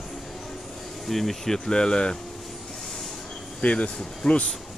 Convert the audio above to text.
In jih je tlele 50 plus.